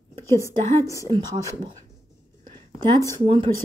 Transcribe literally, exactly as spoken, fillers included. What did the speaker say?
Because that's impossible. That's one percent.